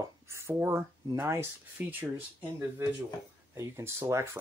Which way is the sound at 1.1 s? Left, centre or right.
Right.